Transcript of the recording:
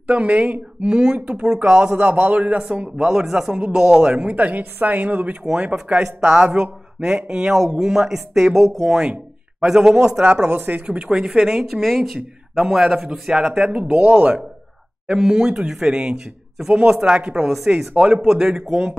Também muito por causa da valorização do dólar. Muita gente saindo do Bitcoin para ficar estável, né, em alguma stablecoin. Mas eu vou mostrar para vocês que o Bitcoin, diferentemente da moeda fiduciária, até do dólar, é muito diferente. Se eu for mostrar aqui para vocês, olha o poder de compra.